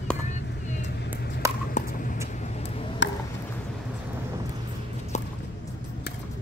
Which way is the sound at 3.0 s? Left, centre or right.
Left.